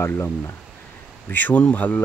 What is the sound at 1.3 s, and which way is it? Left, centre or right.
Speech, left.